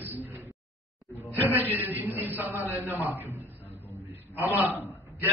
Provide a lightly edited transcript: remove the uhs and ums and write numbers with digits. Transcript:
Tefeci dediğimiz insanların eline mahkum. Ama